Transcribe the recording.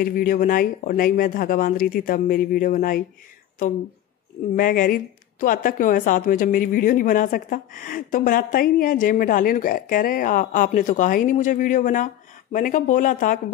मेरी वीडियो बनाई और नहीं मैं धागा बांध रही थी तब मेरी वीडियो बनाई। तो मैं कह रही तू आता क्यों है साथ में जब मेरी वीडियो नहीं बना सकता, तो बनाता ही नहीं है, जेब में डाले। कह रहे आपने तो कहा ही नहीं मुझे वीडियो बना। मैंने कहा बोला था।